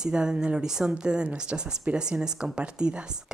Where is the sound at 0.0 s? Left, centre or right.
Centre.